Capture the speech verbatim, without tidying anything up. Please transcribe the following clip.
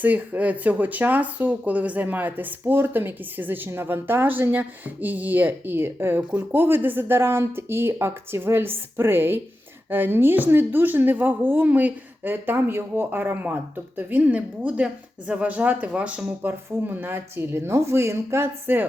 Цих, цього часу, коли ви займаєтесь спортом, якісь фізичні навантаження, і є і кульковий дезодорант, і Activelle спрей. Ніжний, дуже невагомий там його аромат, тобто він не буде заважати вашому парфуму на тілі. Новинка – це